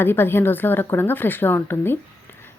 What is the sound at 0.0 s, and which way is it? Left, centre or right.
Speech, left.